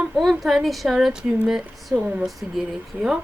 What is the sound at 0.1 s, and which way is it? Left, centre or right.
A woman's voice, centre.